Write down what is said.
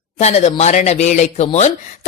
தனது மரண வேளைக்கு முன்.